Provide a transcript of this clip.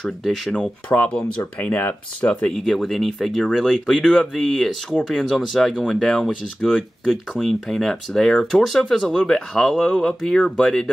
traditional problems or paint app stuff that you get with any figure, really. But you do have the scorpions on the side going down, which is good. Good clean paint apps there. Torso feels a little bit hollow up here, but it